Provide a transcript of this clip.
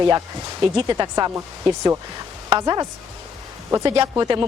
Як. І діти так само, і все. А зараз, оце дякувати.